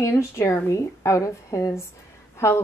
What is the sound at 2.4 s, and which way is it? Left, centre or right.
Speech, left.